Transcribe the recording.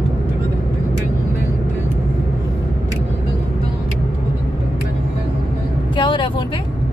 क्या हो रहा है फोन पे?